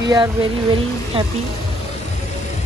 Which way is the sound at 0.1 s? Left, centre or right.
Centre.